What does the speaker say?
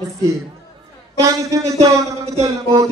Scheme. Find it for me town, I'm tell them about.